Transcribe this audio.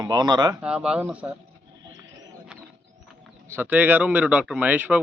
బాగున్నారా? బాగున్నా సార్. సత్తయ్య గారు, మీరు డాక్టర్ మహేష్ బాబు.